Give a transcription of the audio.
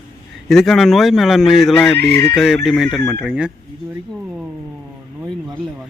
இதுக்கான நோய் மேலாண்மை இதெல்லாம் எப்படி, இதுக்காக எப்படி மெயின்டைன் பண்ணுறீங்க? இது வரைக்கும் நோயின்னு வரல.